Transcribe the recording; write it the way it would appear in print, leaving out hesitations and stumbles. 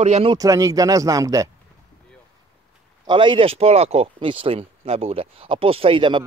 Je nutra nigde, ne znam gde. Ale ideš polako, mislim, ne bude. A posle ideme.